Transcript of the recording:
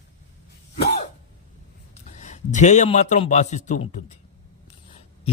ధ్యేయం మాత్రం భాసిస్తూ ఉంటుంది.